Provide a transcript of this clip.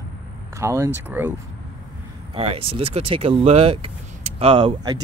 Collins Grove. All right, so let's go take a look. I